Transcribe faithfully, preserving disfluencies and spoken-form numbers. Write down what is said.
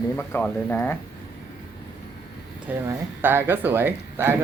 นี้มาก่อนเลยนะ โอเคไหม ตาก็สวย ตาก็